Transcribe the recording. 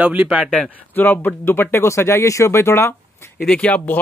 Lovely pattern. थोड़ा दुपट्टे को सजाइए शोएब भाई थोड़ा। ये देखिए आप, बहुत।